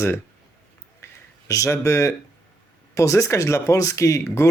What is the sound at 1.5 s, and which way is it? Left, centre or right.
Speech, left.